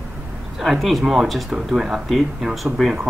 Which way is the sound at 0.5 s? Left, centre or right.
Centre.